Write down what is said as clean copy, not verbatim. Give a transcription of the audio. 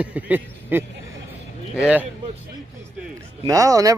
Yeah. Much sleep these days. No, never.